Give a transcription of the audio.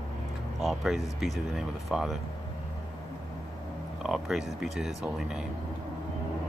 All praises be to the name of the Father. All praises be to his holy name.